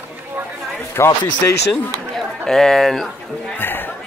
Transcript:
Coffee station, and.